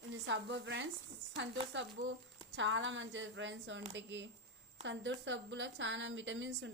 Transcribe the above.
ఇది సబ్బు ఫ్రెండ్స్, సంతూర్ సబ్బు చాలా మంచిది ఫ్రెండ్స్ ఒంటికి. సంతూర్ సబ్బులో చాలా విటమిన్స్.